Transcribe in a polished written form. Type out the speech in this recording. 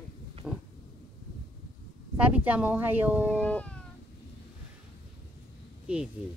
サビちゃんもおはよう。キージ。